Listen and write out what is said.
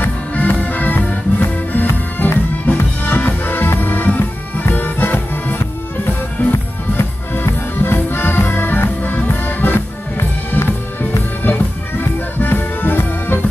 (no speech)